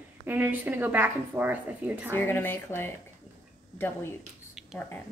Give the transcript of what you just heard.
And you're just going to go back and forth a few times. So you're going to make like W's or M's.